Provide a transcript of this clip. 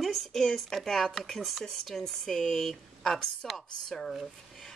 This is about the consistency of soft serve.